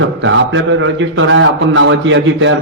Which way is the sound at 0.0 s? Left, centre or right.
Right.